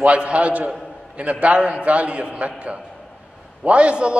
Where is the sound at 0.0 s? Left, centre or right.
Right.